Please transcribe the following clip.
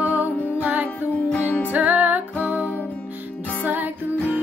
Like the winter cold, just like the